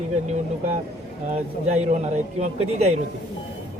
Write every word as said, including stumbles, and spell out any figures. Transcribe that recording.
निवडणुका अ, जाहीर होणार आहेत किंवा कधी जाहीर होतील?